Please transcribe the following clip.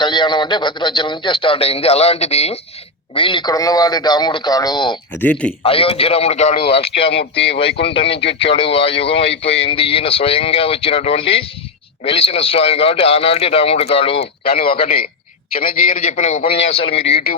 కళ్యాణం అంటే భద్రాచలం నుంచే స్టార్ట్ అయింది. అలాంటిది వీళ్ళు ఇక్కడ ఉన్నవాడు రాముడు కాడు, అదేంటి? అయోధ్య రాముడు కాడు, అర్చామూర్తి వైకుంఠం నుంచి వచ్చాడు. ఆ యుగం అయిపోయింది. ఈయన స్వయంగా వచ్చినటువంటి వెలిసిన స్వామి కాబట్టి ఆనాటి రాముడు కాడు. కానీ ఒకటి చిన్నజీయర్ చెప్పిన ఉపన్యాసాలు మీరు యూట్యూబ్